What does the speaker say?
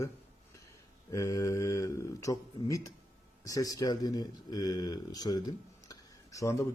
Çok mid ses geldiğini söyledim. Şu anda bu.